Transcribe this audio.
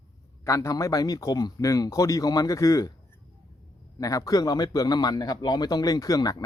การทำให้ใบมีดคมหนึ่งข้อดีของมันก็คือ นะครับ เครื่องเราไม่เปลืองน้ำมันนะครับ เราไม่ต้องเร่งเครื่องหนัก